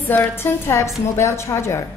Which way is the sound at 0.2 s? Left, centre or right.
Left.